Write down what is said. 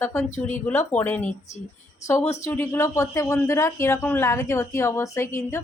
তখন চুড়িগুলো পরে নিচ্ছি। সবুজ চুড়িগুলো পরতে বন্ধুরা কীরকম লাগছে অতি অবশ্যই কিন্তু।